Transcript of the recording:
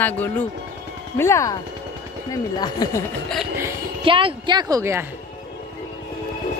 गोलू मिला नहीं मिला? क्या क्या खो गया है?